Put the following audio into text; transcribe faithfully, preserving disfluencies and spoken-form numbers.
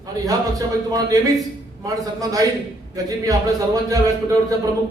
आणि ह्या पक्षामध्ये तुम्हाला नेहमीच मान सन्मान राहील, याची मी आपल्या सर्वांच्या व्यासपीठावरच्या प्रमुख.